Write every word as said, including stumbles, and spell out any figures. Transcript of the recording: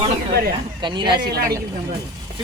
கன்னிராசி.